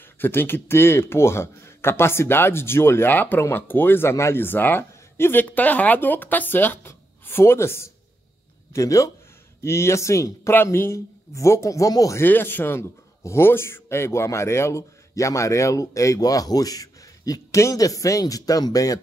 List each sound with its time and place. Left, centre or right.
0.2 s speech: left
8.7 s speech: left
10.5 s speech: left
12.2 s speech: left